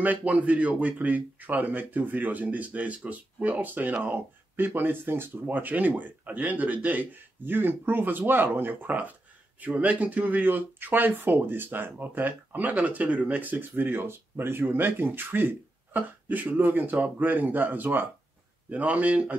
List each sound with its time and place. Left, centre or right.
0.0 s speech: right